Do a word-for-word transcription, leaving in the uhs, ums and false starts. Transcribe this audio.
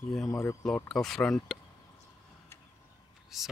ये हमारे प्लॉट का फ्रंट।